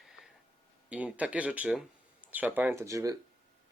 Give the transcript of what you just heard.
I takie rzeczy trzeba pamiętać, żeby